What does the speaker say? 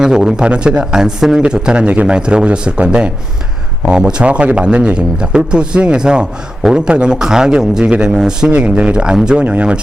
오른팔은 최대한 안 쓰는 게 좋다는 얘기를 많이 들어보셨을 건데 뭐 정확하게 맞는 얘기입니다. 골프 스윙에서 오른팔이 너무 강하게 움직이게 되면 스윙에 굉장히 좀 안 좋은 영향을